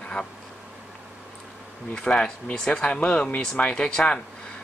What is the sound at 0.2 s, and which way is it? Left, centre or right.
Speech, centre.